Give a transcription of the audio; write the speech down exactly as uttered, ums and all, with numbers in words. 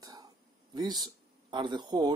These are the holes.